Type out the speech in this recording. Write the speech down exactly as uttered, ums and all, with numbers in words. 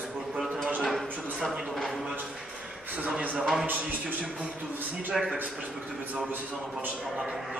Sport kropka P L, trenerze, przedostatni domowy mecz w sezonie za Wami, trzydzieści osiem punktów Znicza. Jak tak z perspektywy całego sezonu patrzy Pan na ten